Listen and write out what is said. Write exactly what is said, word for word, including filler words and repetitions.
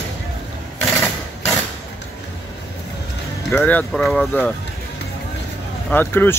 Горят провода. Отключ.